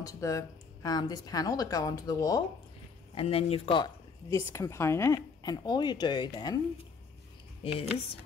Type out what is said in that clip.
Onto the this panel that go onto the wall, and then you've got this component, and all you do then is